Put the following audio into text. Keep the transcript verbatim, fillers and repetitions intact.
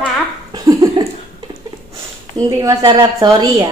Hindi masarap. Sorry ah.